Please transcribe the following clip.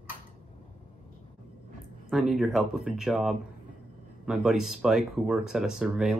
I need your help with a job. My buddy Spike, who works at a surveillance